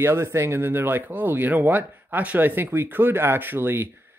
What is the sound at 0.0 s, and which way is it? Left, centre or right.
Speech, right.